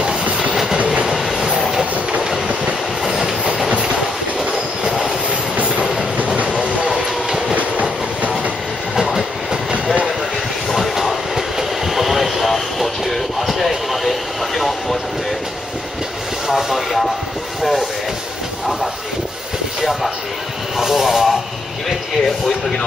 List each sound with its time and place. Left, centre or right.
0.2 s train: right
1.0 s train: centre
3.1 s train: centre
3.6 s train: right
4.8 s train: centre
6.2 s train: right
6.5 s train: right
6.9 s train: centre
8.9 s train: centre
10.7 s train: centre
13.5 s a sound: centre
16.4 s vehicle: centre
19.8 s a sound: centre
21.8 s a sound: centre